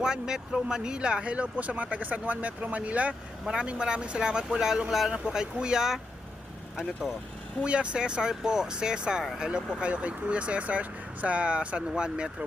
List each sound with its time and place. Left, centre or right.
0.0 s speech: centre
3.4 s speech: centre
7.6 s speech: right